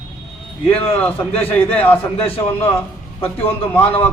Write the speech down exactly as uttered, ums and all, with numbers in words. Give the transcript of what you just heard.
ಏನು ಸಂದೇಶ ಇದೆ, ಆ ಸಂದೇಶವನ್ನು ಪ್ರತಿಯೊಂದು ಮಾನವ.